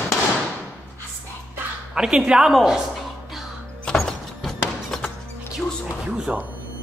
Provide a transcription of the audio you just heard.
Aspetta. Guarda che entriamo! Aspetta. È chiuso. È chiuso.